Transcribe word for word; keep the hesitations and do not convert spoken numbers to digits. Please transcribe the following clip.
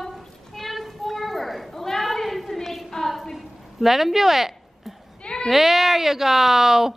Hands forward. Allow him to make up the... Let him do it. There you There you go.